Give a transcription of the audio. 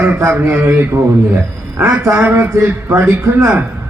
സ്ഥാപനം ഞാൻ അതിലേക്ക് പോകുന്നില്ല. ആ സ്ഥാപനത്തിൽ പഠിക്കുന്ന